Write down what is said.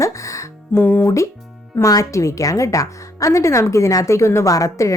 മൂടി മാറ്റി വെക്കാം കേട്ടോ. എന്നിട്ട് നമുക്കിതിനകത്തേക്കൊന്ന് വറുത്തിടണം.